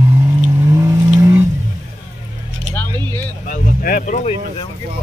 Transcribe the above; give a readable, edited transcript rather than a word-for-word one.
Era ali, era. É por ali, mas é um.